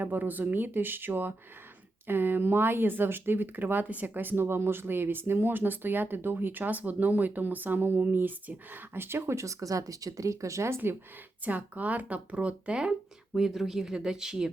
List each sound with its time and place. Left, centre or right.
0.0 s speech: right
11.4 s speech: centre